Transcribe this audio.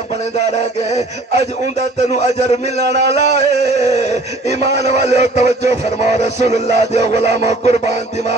بݨیندا رہ ڳئے، اڄ اوندا تینوں اجر ملݨ والا ہے۔ ایمان والیو، توجہ فرماؤ، رسول اللہ دے غلامو، قربان تھیواں۔